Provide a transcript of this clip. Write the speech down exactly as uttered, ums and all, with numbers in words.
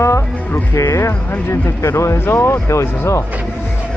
이렇게 한진 택배로 해서 되어 있어서.